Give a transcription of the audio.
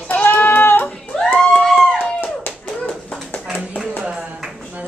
Hello! Are you